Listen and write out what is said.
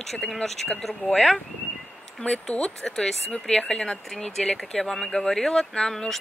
Это немножечко другое. Мы тут, то есть мы приехали на 3 недели, как я вам и говорила. Нам нужно